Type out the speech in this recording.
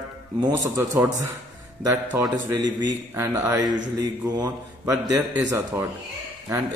Most of the thoughts, that thought is really weak and I usually go on, but there is a thought, and